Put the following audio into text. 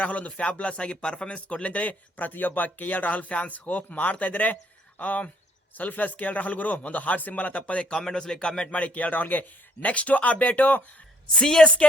ರಾಹುಲ್ ಒಂದು ಫ್ಯಾಬ್ಲಸ್ ಆಗಿ ಪರ್ಫಾರ್ಮೆನ್ಸ್ ಕೊಡ್ಲಿ ಅಂತೇಳಿ ಪ್ರತಿಯೊಬ್ಬ KL Rahul fans hope ಮಾಡ್ತಾ ಇದ್ದಾರೆ. ಸೆಲ್ಫ್ಲೆಸ್ ಕೆಎಲ್ ರಾಹುಲ್ ಗುರು, ಒಂದು ಹಾರ್ಟ್ ಸಿಂಬಲ್ ತಪ್ಪದೆ ಕಾಮೆಂಟ್ ಬಾಕ್ಸ್ ಕಾಮೆಂಟ್ ಮಾಡಿ ಕೆಎಲ್ ರಾಹುಲ್ಗೆ. Next update, CSK.